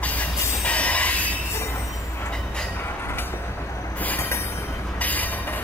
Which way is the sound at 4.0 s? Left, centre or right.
Left.